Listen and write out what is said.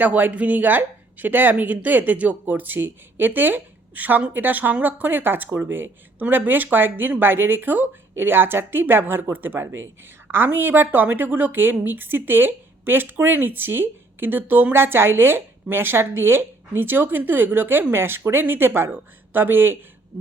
White vinegar, সেটাই আমি কিন্তু এতে যোগ করছি। এতে এটা সংরক্ষণের কাজ করবে। তোমরা বেশ কয়েকদিন বাইরে রেখেও এর আচারটি ব্যবহার করতে পারবে। আমি এবার টমেটোগুলোকে মিক্সিতে পেস্ট করে নিচ্ছি, কিন্তু তোমরা চাইলে ম্যাশার দিয়ে নিচেও কিন্তু এগুলোকে ম্যাশ করে নিতে পারো। তবে